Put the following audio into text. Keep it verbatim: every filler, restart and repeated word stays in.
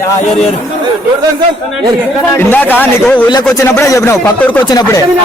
ఇందాక నీకు ఊళ్ళోకి వచ్చినప్పుడే చెప్పినావు, పక్క ఊరికి వచ్చినప్పుడే.